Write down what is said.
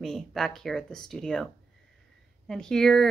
Me back here at the studio. And here